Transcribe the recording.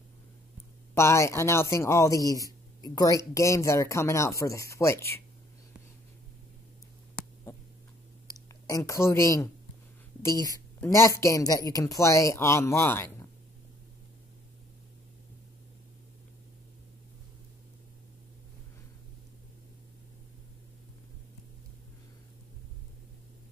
by announcing all these great games that are coming out for the Switch, including these NES games that you can play online.